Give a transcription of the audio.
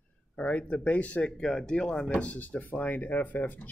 All right, the basic deal on this is to find FFG.